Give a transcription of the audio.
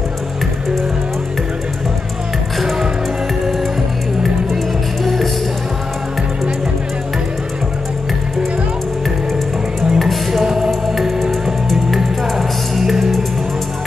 Come lay your weakness down on the floor in the backseat.